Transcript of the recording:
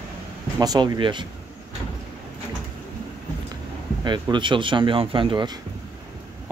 Masal gibi yer. Evet, burada çalışan bir hanımefendi var.